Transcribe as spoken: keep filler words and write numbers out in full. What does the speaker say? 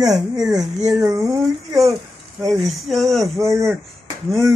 Que los quiero mucho, porque todos fueron muy.